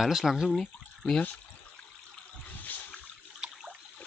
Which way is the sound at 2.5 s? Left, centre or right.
Left.